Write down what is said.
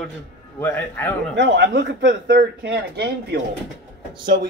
What, I don't know. No, I'm looking for the third can of Game Fuel. So we